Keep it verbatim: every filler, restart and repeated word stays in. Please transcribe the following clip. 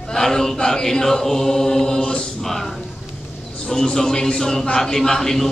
Balung Bagindo Usman. Sungsum Mingsung Fatimah Linu.